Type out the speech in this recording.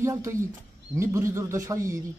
हालत होई गेई, इन्नी बुरी दुर्दशा होई गेई एह्दी।